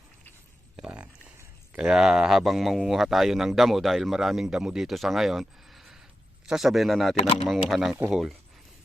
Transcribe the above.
Yan. Kaya habang mangunguha tayo ng damo, dahil maraming damo dito sa ngayon, sasabay na natin ang manguha ng kuhol.